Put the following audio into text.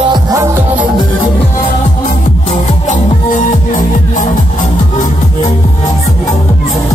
Hát ca muôn đời Việt Nam, tổ quốc anh hùng.